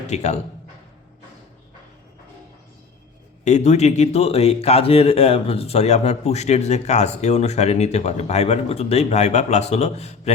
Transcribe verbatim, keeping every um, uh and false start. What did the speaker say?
Practical. এই দুইটি কিন্তু এই কাজের, সরি, আপনার পোস্টের যে কাজ, এ অনুসারে নিতে পারে। ভাইবার মধ্যেই ভাইবা প্লাস হলো।